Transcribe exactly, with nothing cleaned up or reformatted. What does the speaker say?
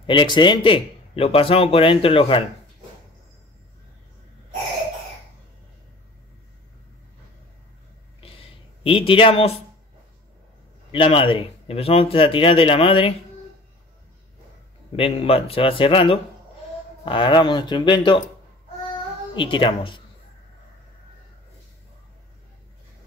El excedente lo pasamos por adentro del ojal. Y tiramos la madre. Empezamos a tirar de la madre. Ven, va, se va cerrando. Agarramos nuestro invento y tiramos.